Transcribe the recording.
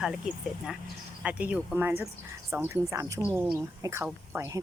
ภารกิจเสร็จนะ อาจจะอยู่ประมาณสัก2-3 ชั่วโมง ให้เขาปล่อยให้